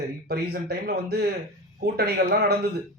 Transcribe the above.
இப்போ ரீசன்ட் டைம்ல வந்து கூட்டணிகள்லாம் நடந்தது.